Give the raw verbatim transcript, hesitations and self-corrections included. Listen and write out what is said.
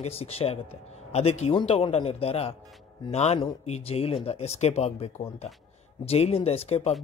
ಶಿಕ್ಷೆ ಆಗುತ್ತೆ. ಅದಕ್ಕೆ ಇವನು ತಗೊಂಡ ನಿರ್ಧಾರ, ನಾನು ಈ ಜೈಲಿಂದ ಎಸ್ಕೇಪ್ ಆಗಬೇಕು ಅಂತ. ಜೈಲಿಂದ ಎಸ್ಕೇಪ್ ಆಗ.